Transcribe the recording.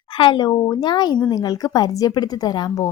Hello, ഞാൻ ഇന്ന് നിങ്ങൾക്ക് പരിചയപ്പെടുത്തി തരാൻ പോകുന്നത്.